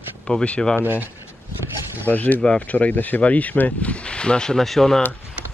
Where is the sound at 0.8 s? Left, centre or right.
Right.